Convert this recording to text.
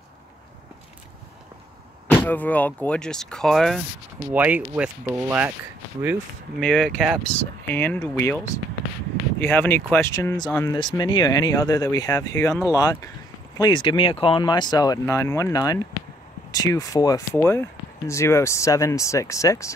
Overall gorgeous car, white with black roof, mirror caps, and wheels. If you have any questions on this Mini or any other that we have here on the lot, please give me a call on my cell at 919-244-0766.